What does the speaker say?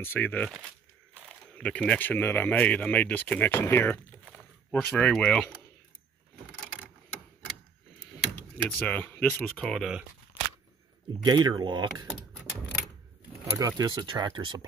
See the connection that I made. I made this connection here. Works very well. It's this was called a Gatorloc. I got this at Tractor Supply.